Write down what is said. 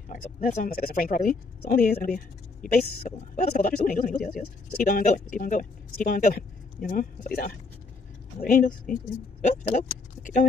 All right, so let's get this in frame properly. So all these are gonna be your base. Well, that's a couple doctors. Ooh, angels, angels, yes, yes. Just keep on going. Just keep on going. Just keep on going. You know, let's put these down. Another angels, angels, angels. Oh, hello. Keep going.